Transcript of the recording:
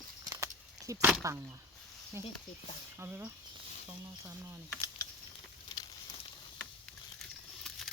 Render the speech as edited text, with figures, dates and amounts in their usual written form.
คลิปสิปังว่ะ นี่ สิปัง เอาไปปะสองหนอสามหนอนี่